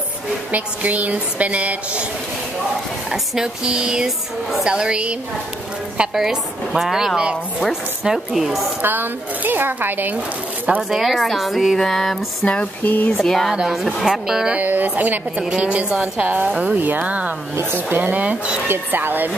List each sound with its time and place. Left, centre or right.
0.5 s a woman's voice: right
3.1 s a woman's voice: centre
6.1 s speech: centre
8.8 s speech: right
10.8 s a woman's voice: centre
12.8 s speech: left
13.1 s a woman's voice: centre
13.6 s speech: centre
14.5 s a woman's voice: right
18.7 s speech: right